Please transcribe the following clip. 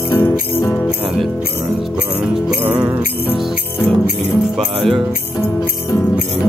And it burns, burns, burns. The ring of fire, the ring.